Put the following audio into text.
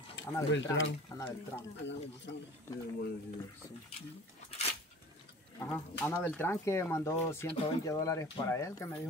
Ana Beltrán. Ana Beltrán. Ana Beltrán. Sí. Ajá. Ana Beltrán, que mandó $120 para él, que me dijo.